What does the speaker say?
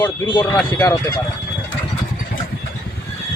দুর্ঘটনার শিকার হতে পারে।